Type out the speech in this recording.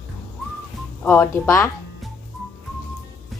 O, di ba?